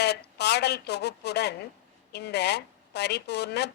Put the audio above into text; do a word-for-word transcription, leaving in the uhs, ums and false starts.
பாடல் தொகுப்புடன் இந்த பரிபூர்ண.